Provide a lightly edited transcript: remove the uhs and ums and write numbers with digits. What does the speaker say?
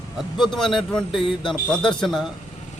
అద్భుతమైనటువంటి దాని ప్రదర్శన.